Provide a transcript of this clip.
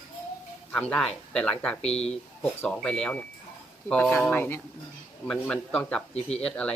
ทำได้ แต่หลังจากปี 62 ไปแล้วเนี่ย ที่ประกาศใหม่เนี่ย มันต้องจับ GPS อะไร